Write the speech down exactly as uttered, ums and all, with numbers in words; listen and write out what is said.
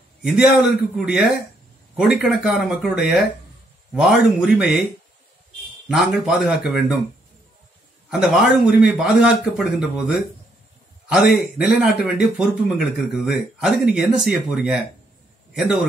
இந்தியாவில் இருக்கக்கூடிய கோடிக்கணக்கான மக்களுடைய வாழும் உரிமையை நாங்கள் பாதுகாக்க வேண்டும். அந்த வாழும் உரிமை பாதுகாக்கப்படுகின்ற போது அதை நிலைநாட்ட வேண்டிய பொறுப்பும் எங்களுக்கு இருக்கிறது. அதுக்கு நீங்க என்ன செய்ய போறீங்க என்ற ஒரு